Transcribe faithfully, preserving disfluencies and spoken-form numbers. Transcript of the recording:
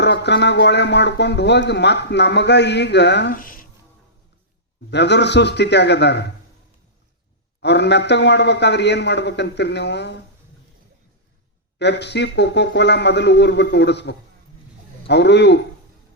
ರೊಕ್ಕನ ಗೋಳೆ ಮಾಡ್ಕೊಂಡು ಹೋಗಿ ಮತ್ ನಮಗ ಈಗ ಬೆದರ್ಸೋ ಸ್ಥಿತಿ ಆಗದಾರ. ಅವ್ರನ್ನ ಮೆತ್ತಗೆ ಮಾಡ್ಬೇಕಾದ್ರೆ ಏನ್ ಮಾಡ್ಬೇಕಂತೀರಿ ನೀವು? ಪೆಪ್ಸಿ, ಕೋಕಾ ಕೋಲಾ ಮೊದಲು ಊರ್ ಬಿಟ್ಟು ಓಡಿಸ್ಬೇಕು ಅವರು ಇವು.